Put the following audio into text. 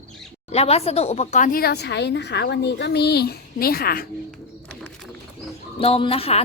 และวัสดุอุปกรณ์ที่เราใช้นะคะ วันนี้ก็มีนี่ค่ะ นมนะคะ